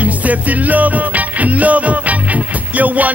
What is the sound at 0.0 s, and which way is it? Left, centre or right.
Music, right.